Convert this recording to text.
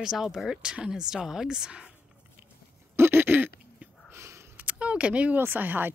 There's Albert and his dogs. Okay, maybe we'll say hi.